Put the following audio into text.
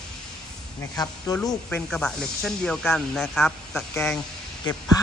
นะครับ ตัวลูกเป็นกระบะเหล็กเช่นเดียวกันนะครับตะแกรงเก็บผ้า